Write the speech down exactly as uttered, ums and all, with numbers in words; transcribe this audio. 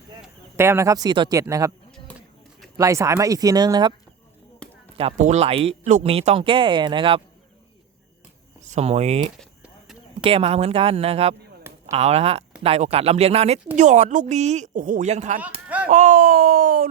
แต้มนะครับสี่ต่อเจ็ดนะครับ ไหลสายมาอีกทีนึงนะครับ จ่าปูไหลลูกนี้ต้องแก้นะครับ สมุย แก้มาเหมือนกันนะครับ เอาละฮะได้โอกาสลำเลียงหน้านิดหยอดลูกนี้โอ้โหยังทัน โอ้